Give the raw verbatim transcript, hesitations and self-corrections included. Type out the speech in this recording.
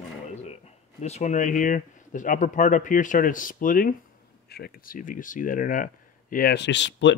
What was it? This one right here. This upper part up here started splitting. Make sure I can see if you can see that or not. Yeah, see, split.